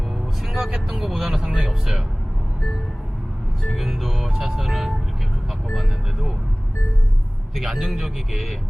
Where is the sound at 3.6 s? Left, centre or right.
Centre.